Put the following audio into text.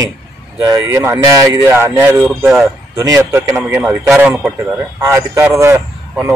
ಏನು ಅನ್ಯಾಯ ಆಗಿದೆ, ಆ ಅನ್ಯಾಯದ ವಿರುದ್ಧ ಧ್ವನಿ ಎತ್ತೋಕ್ಕೆ ನಮಗೇನು ಅಧಿಕಾರವನ್ನು ಕೊಟ್ಟಿದ್ದಾರೆ, ಆ ಅಧಿಕಾರದವನ್ನು.